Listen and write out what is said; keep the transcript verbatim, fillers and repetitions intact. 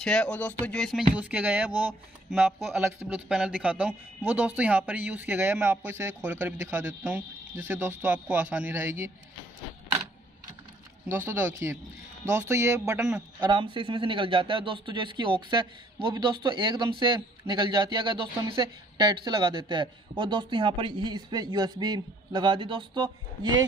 है। और दोस्तों जो इसमें यूज़ किया गया है वो मैं आपको अलग से ब्लूटूथ पैनल दिखाता हूँ, वो दोस्तों यहाँ पर ही यूज़ किया गया है। मैं आपको इसे खोल कर भी दिखा देता हूँ, जिससे दोस्तों आपको आसानी रहेगी। दोस्तों देखिए दोस्तों ये बटन आराम से इसमें से निकल जाता है। दोस्तों जो इसकी ऑक्स है वो भी दोस्तों एकदम से निकल जाती है अगर दोस्तों हम इसे टाइट से लगा देते हैं। और दोस्तों यहाँ पर ही इस पर U S B लगा दी दोस्तों, ये।